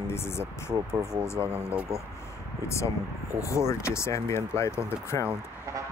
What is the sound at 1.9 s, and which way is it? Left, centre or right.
Speech, right.